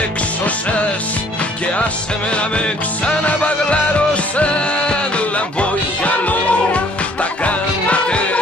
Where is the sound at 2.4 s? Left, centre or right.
Left.